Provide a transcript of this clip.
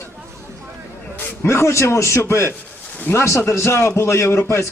Ми хочемо, щоб наша держава була європейською.